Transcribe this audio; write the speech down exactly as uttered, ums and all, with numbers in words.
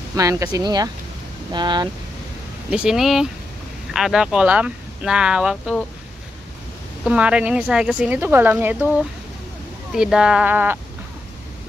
Main ke sini ya. Dan di sini ada kolam. Nah, waktu kemarin ini saya ke sini tuh kolamnya itu tidak.